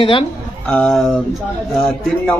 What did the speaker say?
দেন। 3 নম্বর।